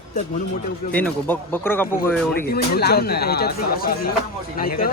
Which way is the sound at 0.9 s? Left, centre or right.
Centre.